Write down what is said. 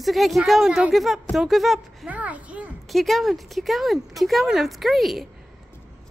It's okay. Keep going. Don't give up. Don't give up. No, I can't. Keep going. Keep going. Keep going. It's great.